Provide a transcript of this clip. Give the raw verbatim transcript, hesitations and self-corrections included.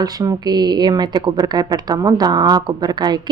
కలశంకి ఏమైతే కొబ్బరికాయ పెడతామో దా ఆ కొబ్బరికాయకి.